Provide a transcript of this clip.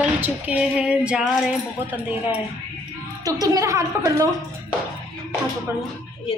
चल चुके हैं, जा रहे हैं, बहुत अंधेरा है। टुक टुक मेरा हाथ पकड़ लो, हाथ पकड़ लो। ये।